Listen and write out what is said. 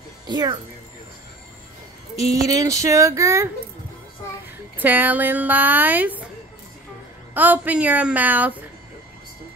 Here. Eating sugar. Telling lies. Open your mouth.